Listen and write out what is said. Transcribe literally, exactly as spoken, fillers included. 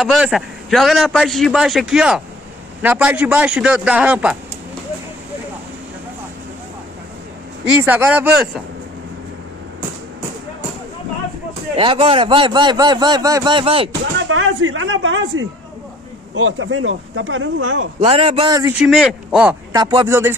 Avança. Joga na parte de baixo aqui, ó. Na parte de baixo do, da rampa. Isso, agora avança. É agora, vai, vai, vai, vai, vai, vai, vai. Lá na base, lá na base. Ó, tá vendo, ó? Tá parando lá, ó. Lá na base, time. Ó, tapou a visão deles.